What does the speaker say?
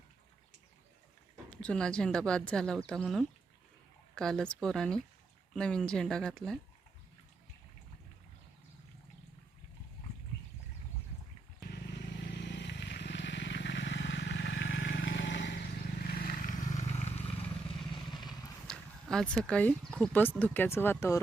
जुना झेंडा बाद झाला होता म्हणून कालच पोरांनी नवीन झेंडा घातलाय. आज सकाळी खूपच धुक्याचं वातावरण.